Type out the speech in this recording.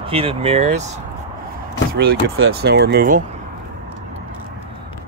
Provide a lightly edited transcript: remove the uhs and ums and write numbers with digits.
Heated mirrors. It's really good for that snow removal.